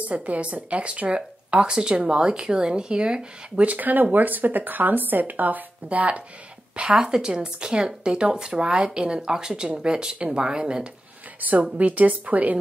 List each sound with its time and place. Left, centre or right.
0.0 s speech: right
3.6 s speech: right
5.9 s speech: right
7.0 s speech: centre
11.8 s speech: right